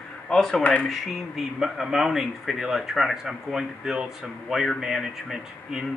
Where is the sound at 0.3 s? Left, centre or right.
Centre.